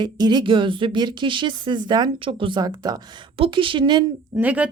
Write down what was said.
İri gözlü bir kişi sizden çok uzakta. Bu kişinin negatif